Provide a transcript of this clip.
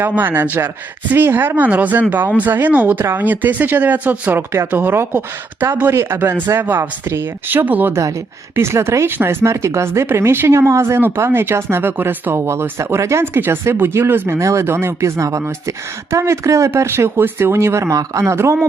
Менеджер. Цві Герман Розенбаум загинув у травні 1945 року в таборі Ебензе в Австрії. Що було далі? Після трагічної смерті газди приміщення магазину певний час не використовувалося. У радянські часи будівлю змінили до невпізнаваності. Там відкрили перший у Хусті універмаг, а на другому